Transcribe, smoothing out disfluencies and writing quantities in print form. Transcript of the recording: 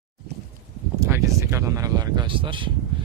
Herkese tekrardan merhabalar arkadaşlar.